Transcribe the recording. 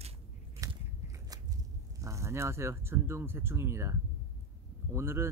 안녕하세요. 천둥새충입니다. 오늘은